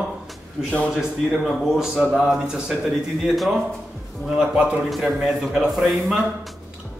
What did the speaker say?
Riusciamo a gestire una borsa da 17 litri dietro, una da 4 litri e mezzo che è la frame.